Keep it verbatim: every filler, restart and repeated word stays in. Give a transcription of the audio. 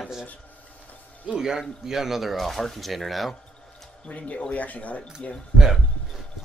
After this. Ooh, we got, we got another uh, heart container now. We didn't get. Oh, we actually got it. Yeah. Yeah.